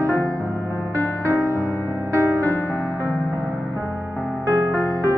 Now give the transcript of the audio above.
(no speech)